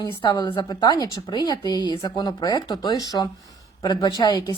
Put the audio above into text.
Мені ставили запитання, чи прийнятий законопроект той, що передбачає якесь.